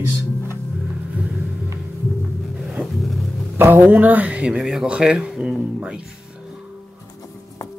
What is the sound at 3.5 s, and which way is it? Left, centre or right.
Speech, right.